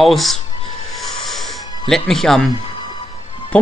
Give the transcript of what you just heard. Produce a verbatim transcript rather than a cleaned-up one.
Aus. Leck mich am.